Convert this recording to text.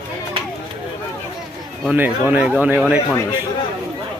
অনেক অনেক অনেক অনেক মানুষ।